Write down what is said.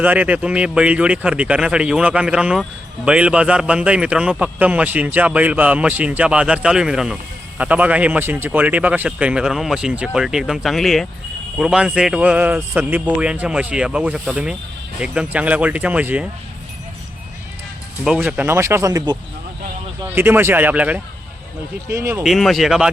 बाजार येते, तुम्ही बैलजोडी खरेदी करण्यासाठी येऊ नका मित्रांनो. बैल बाजार बंद आहे मित्रांनो, फक्त म्हशींच्या बाजार चालू आहे मित्रांनो. आता बघा, हे म्हशींची क्वालिटी बघा शेतकरी मित्रांनो, म्हशींची क्वालिटी एकदम चांगली आहे. कुर्बान सेठ व संदीप भाऊ यांच्या म्हशी आहे, बघू शकता तुम्ही, एकदम चांगल्या क्वालिटीच्या म्हशी आहे, बघू शकता. नमस्कार संदीप भाऊ. किती म्हशी आहे आपल्याकडे? म्हशी तीन आहे भाऊ. तीन म्हशी आहे का? बाकी?